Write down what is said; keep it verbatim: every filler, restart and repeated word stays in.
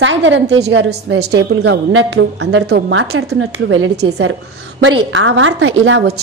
సాయి ధరమ్ తేజ్ గారు స్టేబుల్ గా ఉన్నట్లు, అందరితో మాట్లాడుతున్నట్లు వెల్లడి చేశారు. మరి ఆ వార్త ఇలా వచ్చింది.